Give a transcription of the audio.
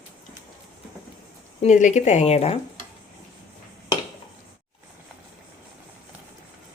ഇനി ഇതിലേക്ക് തേങ്ങ ഇടാം.